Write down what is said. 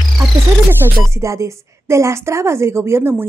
A pesar de las adversidades, de las trabas del gobierno municipal,